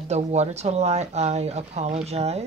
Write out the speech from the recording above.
The water to light, I apologize.